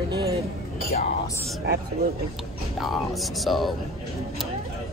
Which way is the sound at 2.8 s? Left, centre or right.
Centre.